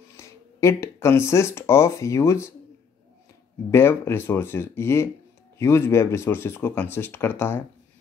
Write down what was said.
It consist of huge web resources, ये huge web resources को consist करता है।